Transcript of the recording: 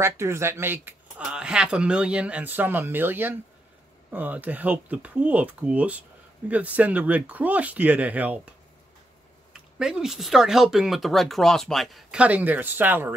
Directors that make half a million and some a million. To help the poor, of course. We got to send the Red Cross there to help. Maybe we should start helping with the Red Cross by cutting their salary.